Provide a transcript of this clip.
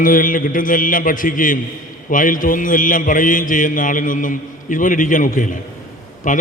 കിട്ടുന്നതെല്ലാം ഭക്ഷിക്കുകയും വായിൽ തോന്നുന്നതെല്ലാം പറയുകയും ചെയ്യുന്ന ആളിനൊന്നും ഇതുപോലെ ഇരിക്കാൻ ഒക്കുകയില്ല. അപ്പം.